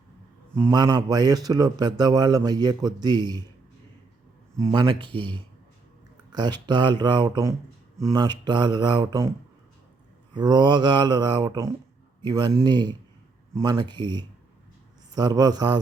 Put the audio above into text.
మన వయస్సులో పెద్దవాళ్ళం అయ్యే కొద్దీ మనకి కష్టాలు రావటం, నష్టాలు రావటం, రోగాలు రావటం ఇవన్నీ మనకి.